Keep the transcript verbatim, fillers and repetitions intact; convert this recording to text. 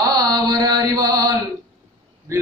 தாவர அறிவால்.